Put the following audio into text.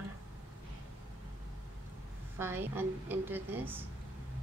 5, and into this.